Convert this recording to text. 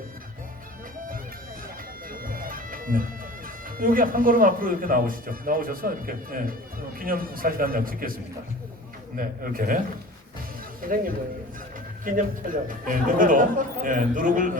네. 여기 한 걸음 앞으로 이렇게 나오시죠. 나오셔서 이렇게 예, 기념 사진 한 장 찍겠습니다. 네, 이렇게. 선생님은 기념 촬영. 예, 누구도 예, 누룩을.